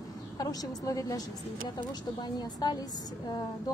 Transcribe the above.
Хорошие условия для жизни, для того, чтобы они остались дома.